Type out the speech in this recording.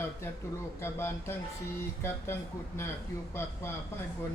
จตุโลกบาลทั้งสี่กับทั้งครุฑนาคอยู่ฟากฟ้าภายบน